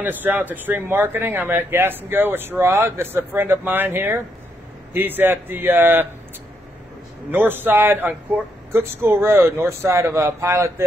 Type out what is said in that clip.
This is John with Extreme Marketing. I'm at Gas and Go with Shirag. This is a friend of mine here. He's at the north side on Cook School Road, north side of Pilot.